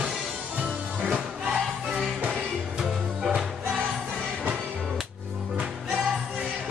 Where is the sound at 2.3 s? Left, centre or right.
Centre.